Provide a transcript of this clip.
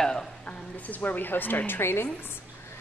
This is where we host our trainings.